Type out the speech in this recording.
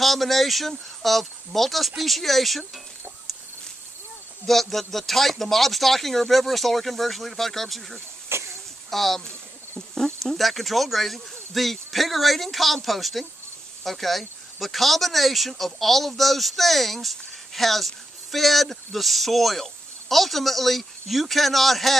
Combination of multispeciation, the mob stocking, herbivorous solar conversion, lignified carbon sequestration, that controlled grazing, the pigaerating composting, okay, the combination of all of those things has fed the soil. Ultimately, you cannot have